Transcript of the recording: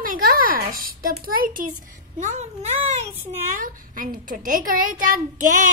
Oh my gosh, the plate is not nice now. I need to decorate again.